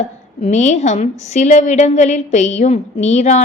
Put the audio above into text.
மேகம் சிலவிடங்களில் பெய்யும் நீரான.